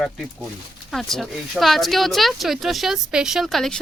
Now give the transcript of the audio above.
Active করি। আচ্ছা, তো আজকে হচ্ছে চৈত্র sale special collection.